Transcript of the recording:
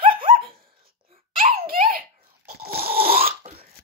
Engi!